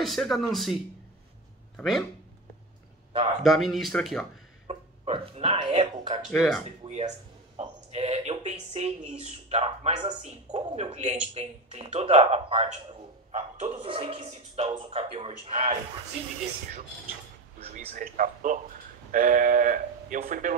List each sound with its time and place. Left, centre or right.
0.0 s speech: centre
1.8 s speech: centre
3.4 s speech: centre
4.6 s speech: right
6.3 s speech: centre
6.6 s a man's voice: right
17.6 s speech: right